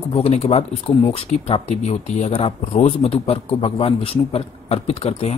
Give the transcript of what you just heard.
भोगने के बाद उसको मोक्ष की प्राप्ति भी होती है। अगर आप रोज मधुपर्क को भगवान विष्णु पर अर्पित करते हैं।